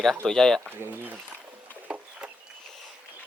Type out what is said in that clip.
Kah, tuh ya.